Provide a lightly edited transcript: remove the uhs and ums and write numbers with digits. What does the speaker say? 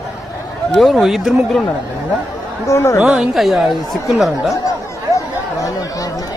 ఎవరు ఇద్దరు ముగ్గురు ఉన్నారంట. ఇంకా ఉన్నారు, ఇంకా సిక్కున్నారంట.